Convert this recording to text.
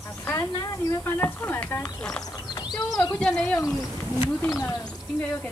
Hapana, nimepanda tu matatu. Sio wewe umekuja na hiyo nduthi na pinga hiyo.